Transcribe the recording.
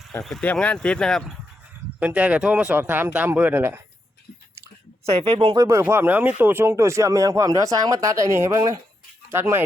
ครับเตรียมงานติดนะครับ สนใจก็โทรมาสอบถามตามเบอร์นั่นแหละ ใส่ไฟบงไฟเบอร์พร้อมแล้วมีตู้ชงตู้เสียมมีหยังพร้อมเดี๋ยวสร้างมาตัดไอ้นี่ให้เบิ่งนะตัดไม้